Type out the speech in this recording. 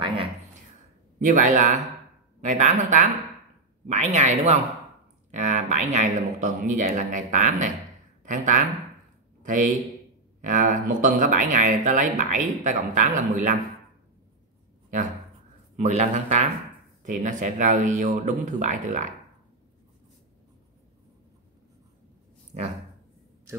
7 ngày. Như vậy là ngày 8 tháng 8 7 ngày đúng không? 7 ngày là một tuần, như vậy là ngày 8 này tháng 8 thì một tuần có 7 ngày, ta lấy 7 ta cộng 8 là 15. 15 tháng 8 thì nó sẽ rơi vô đúng thứ bảy trở lại. Thứ